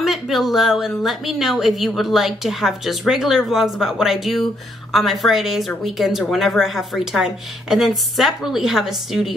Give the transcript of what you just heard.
Comment below and let me know if you would like to have just regular vlogs about what I do on my Fridays or weekends or whenever I have free time, and then separately have a